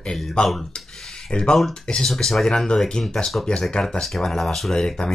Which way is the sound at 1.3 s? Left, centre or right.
Centre.